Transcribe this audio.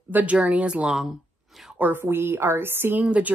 The journey is long, or if we are seeing the